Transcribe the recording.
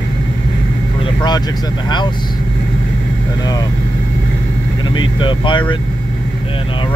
For the projects at the house. And we're gonna meet the pirate and